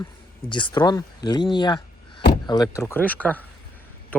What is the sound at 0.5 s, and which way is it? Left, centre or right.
Speech, centre.